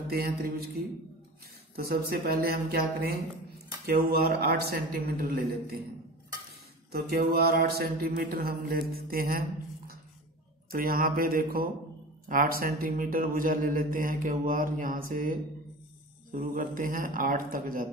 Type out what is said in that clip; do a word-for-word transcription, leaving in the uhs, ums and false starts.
करते हैं त्रिभुज की। तो सबसे पहले हम क्या करें, क्यू आर आठ सेंटीमीटर ले लेते हैं। तो क्यू आर आठ सेंटीमीटर हम लेते हैं। तो यहाँ पे देखो आठ सेंटीमीटर भुजा ले लेते हैं क्यू आर, यहाँ से शुरू करते हैं आठ तक जाते।